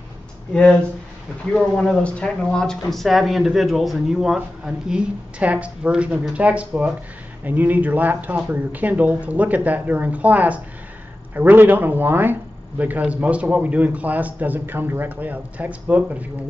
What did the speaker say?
is if you are one of those technologically savvy individuals and you want an e-text version of your textbook and you need your laptop or your Kindle to look at that during class, I really don't know why, because most of what we do in class doesn't come directly out of the textbook, but if you want to